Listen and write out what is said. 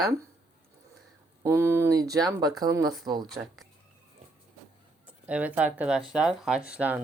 Unlayacağım. Bakalım nasıl olacak. Evet arkadaşlar, haşlandı.